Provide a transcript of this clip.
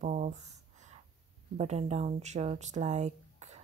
Of button down shirts like.